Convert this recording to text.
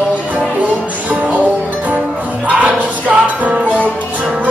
All you folks at home. I just got the boat to.